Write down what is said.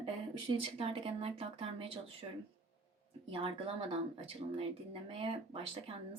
Üçlü ilişkilerde genellikle aktarmaya çalışıyorum. Yargılamadan açılımları dinlemeye, başta kendiniz.